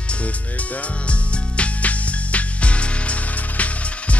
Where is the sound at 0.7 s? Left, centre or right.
Left.